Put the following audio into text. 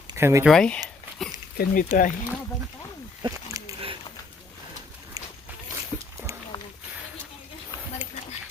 Can we try? Can we try?